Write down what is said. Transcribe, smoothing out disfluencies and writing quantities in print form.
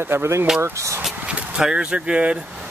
Everything works. Tires are good.